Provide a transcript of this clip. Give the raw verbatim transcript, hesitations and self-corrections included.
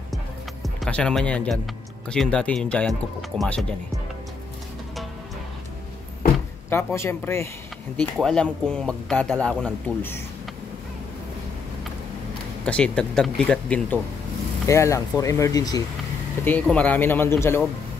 Kasya naman yan dyan. Kasi yung dati, yung Giant ko, kumasya dyan eh. Tapos syempre, hindi ko alam kung magdadala ako ng tools. Kasi dagdag bigat din to. Kaya lang, for emergency, sa tingin ko marami naman dun sa loob.